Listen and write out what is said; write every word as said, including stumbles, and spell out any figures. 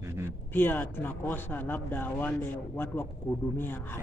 Mhm. Pia tunakosa labda wale watu wa kukuhudumia.